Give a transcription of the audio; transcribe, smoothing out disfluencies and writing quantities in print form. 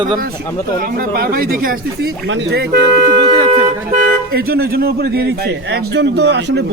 আমরা বারবারই দেখে আসতেছি যে কেউ কিছু বলতে যাচ্ছে না, এই জন্য উপরে দিয়ে দিচ্ছে। একজন তো আসলে।